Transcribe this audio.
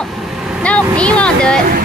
Nope, he won't do it.